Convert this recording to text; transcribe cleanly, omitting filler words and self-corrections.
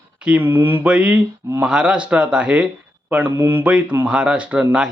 की मुंबई महाराष्ट्रात आहे, पण मुंबईत महाराष्ट्र नाही.